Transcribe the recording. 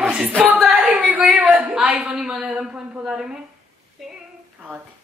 Подари ми го, Иван. А, Иван има еден поен, подари ми. Фала ти.